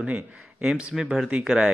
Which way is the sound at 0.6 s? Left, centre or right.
Centre.